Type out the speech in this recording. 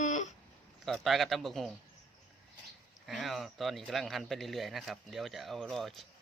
ทอดปลากับตำบักหุ่ง อ้าวตอนนี้กำลังหั่นไปเรื่อยๆนะครับ เดี๋ยวจะเอารอ